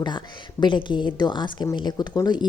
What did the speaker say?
ಕೂಡ. ಬೆಳಗ್ಗೆ ಎದ್ದು ಹಾಸಿಗೆ ಮೇಲೆ ಕೂತ್ಕೊಂಡು.